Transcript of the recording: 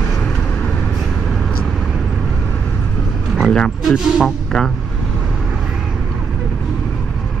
Olha a pipoca.